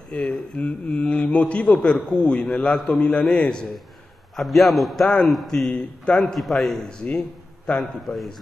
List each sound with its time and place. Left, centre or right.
0.1 s a man's voice: centre
4.4 s a man's voice: centre
6.9 s a man's voice: centre